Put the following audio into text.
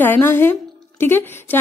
China है, ठीक है।